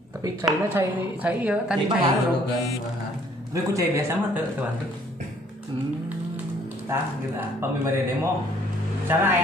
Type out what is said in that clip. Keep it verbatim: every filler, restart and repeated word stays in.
Tapi caina cai cai ieu tadi cai Cai bahar. Bahar. Tapi ku cai biasa mah teu teu wantu. Hmm. Tah gitu ah. Pami bade demo. Misalnya aya.